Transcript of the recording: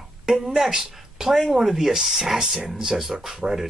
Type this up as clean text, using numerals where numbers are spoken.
And next, playing one of the assassins, as they're credited.